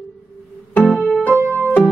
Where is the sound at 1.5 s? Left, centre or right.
Left.